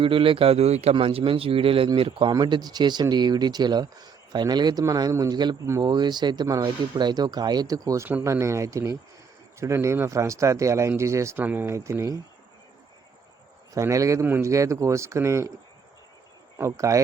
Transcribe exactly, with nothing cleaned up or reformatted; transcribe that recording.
వీడియోలే కాదు, ఇంకా మంచి మంచి వీడియోలు అయితే మీరు కామెంట్ అయితే చేసండి ఈ వీడియో చేయాలో. ఫైనల్గా అయితే మనం అయితే ముందుకెళ్ళి మూవీస్ అయితే మనం అయితే ఇప్పుడు అయితే ఒక కాయ అయితే కోసుకుంటున్నాను నేనైతే. చూడండి, మా ఫ్రెండ్స్తో అయితే ఎలా ఎంజాయ్ చేస్తున్నాం మేమైతే. ఫైనల్గా అయితే ముందుగా అయితే కోసుకుని ఒక కాయ.